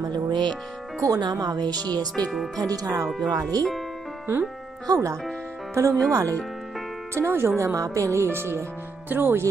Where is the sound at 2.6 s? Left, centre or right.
Right.